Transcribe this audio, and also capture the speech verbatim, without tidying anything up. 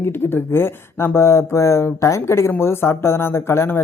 இயங்கிட்டு இருக்கு. நம்ம இப்போ டைம் கிடைக்கிற போது சாப்பிட்டா தானே அந்த கல்யாண.